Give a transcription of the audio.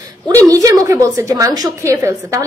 উনি নিজের মুখে বলছে যে মাংস খেয়ে ফেলছে। তাহলে।